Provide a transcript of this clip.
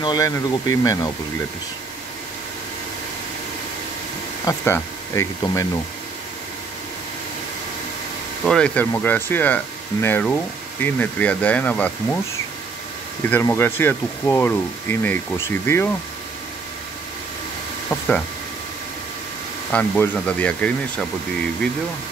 Όλα ενεργοποιημένα όπως βλέπεις. Αυτά έχει το μενού. Τώρα η θερμοκρασία νερού είναι 31 βαθμούς. Η θερμοκρασία του χώρου είναι 22. Αυτά. Αν μπορείς να τα διακρίνεις από τη βίντεο.